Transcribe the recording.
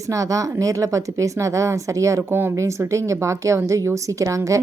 நேரில் பார்த்து பேசினாதான் சரியாக இருக்கும் அப்படின்னு சொல்லிட்டு இங்கே பாக்கியா வந்து யோசிக்கிறாங்க.